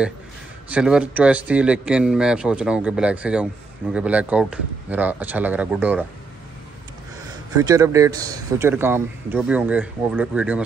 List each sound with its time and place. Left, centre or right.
0.7 s a man's voice: centre
7.5 s a man's voice: centre